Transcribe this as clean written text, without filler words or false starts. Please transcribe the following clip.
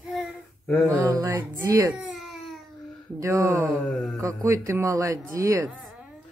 Молодец. Да, какой ты молодец.